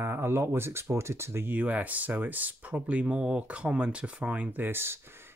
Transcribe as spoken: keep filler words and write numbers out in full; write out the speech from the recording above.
Uh, a lot was exported to the U S, so it's probably more common to find this